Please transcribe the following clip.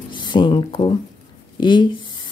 5 e